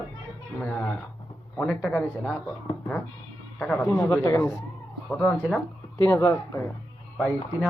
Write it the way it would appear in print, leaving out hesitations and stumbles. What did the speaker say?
অনেক টাকা নিছে না? হ্যাঁ, টাকাটা 3000 টাকা নিছে। কত আনছিলাম? 3000 টাকা। প্রায় 3।